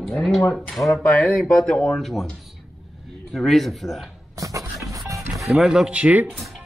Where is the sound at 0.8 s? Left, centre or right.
Left.